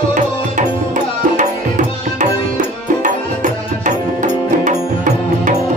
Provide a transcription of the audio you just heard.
লোহারে বানাইলো কাঁচা সোনা।